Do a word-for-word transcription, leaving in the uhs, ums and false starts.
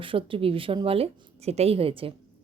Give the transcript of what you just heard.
শত্রু বিভীষণ বলে, সেটাই হয়েছে।